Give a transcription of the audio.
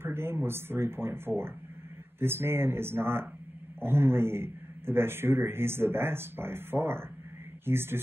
Per game was 3.4. This man is not only the best shooter, he's the best by far. He's